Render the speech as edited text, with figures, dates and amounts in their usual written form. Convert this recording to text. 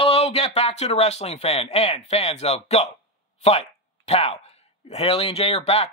Hello, get back to the wrestling fan and fans of Go Fight Pow. Haley and Jay are back.